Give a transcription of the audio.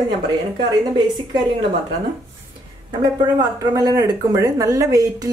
ഞാൻ പറയാം, എനിക്ക് അറിയുന്ന ബേസിക് കാര്യങ്ങൾ മാത്രമാണ്. നമ്മളെപ്പോഴും വാട്ടർമെലൺ എടുക്കുമ്പോൾ നല്ല വെയിറ്റിൽ